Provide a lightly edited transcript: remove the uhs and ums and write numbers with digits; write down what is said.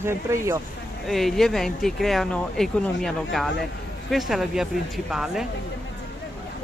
Sempre io, gli eventi creano economia locale. Questa è la via principale.